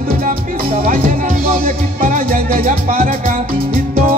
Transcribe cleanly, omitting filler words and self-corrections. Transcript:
Y la pista va llenando de aquí para allá y de allá para acá. Y todo.